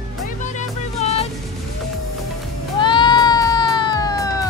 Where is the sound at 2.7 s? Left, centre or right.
Centre.